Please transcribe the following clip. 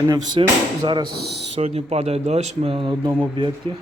Не всім. Зараз сьогодні падає дощ, ми на одному об'єкті.